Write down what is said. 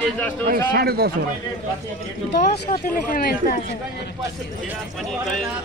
10:30 होला। 10 कति लेखेँ मैले त आज।